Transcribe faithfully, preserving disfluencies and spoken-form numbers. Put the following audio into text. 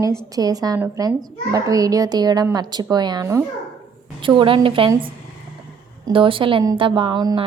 చేశాను friends, but video తీయడం మర్చిపోయాను. చూడండి ఫ్రెండ్స్, దోశలు ఎంత బాగున్నాయి.